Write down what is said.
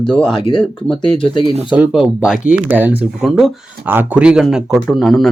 ಆಗಿದೆ. ಮತ್ತು ಜೊತೆಗೆ ಇನ್ನು ಸ್ವಲ್ಪ ಬಾಕಿ ಬ್ಯಾಲೆನ್ಸ್ ಇಟ್ಕೊಂಡು ಆ ಕುರಿಗಳನ್ನ ಕೊಟ್ಟು ನಾನು.